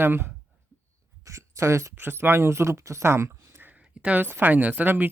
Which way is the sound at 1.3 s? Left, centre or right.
Right.